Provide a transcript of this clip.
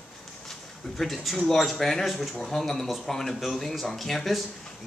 We printed two large banners which were hung on the most prominent buildings on campus.